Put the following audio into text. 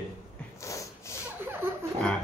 อ่ะ